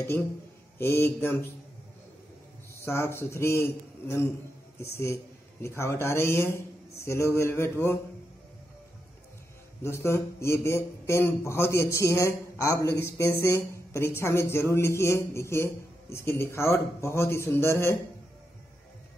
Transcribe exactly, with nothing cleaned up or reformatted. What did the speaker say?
एकदम साफ सुथरी एकदम इससे लिखावट आ रही है, सेलो वेलवेट वो। दोस्तों ये पेन बहुत ही अच्छी है, आप लोग इस पेन से परीक्षा में जरूर लिखिए। देखिए इसकी लिखावट बहुत ही सुंदर है।